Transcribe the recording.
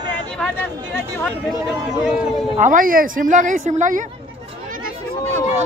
हाँ भाई ये शिमला गई, शिमला ये।